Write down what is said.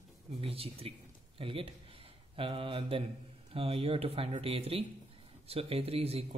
VG3 I'll get. Then you have to find out A3. So A3 is equal